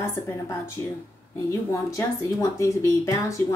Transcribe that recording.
Gossiping about you. And you want justice. You want things to be balanced. You want